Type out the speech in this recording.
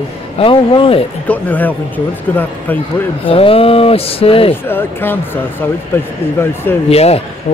Oh, right. He's got no health insurance, going to have to pay for it himself. Oh, I see. And it's cancer, so it's basically very serious. Yeah.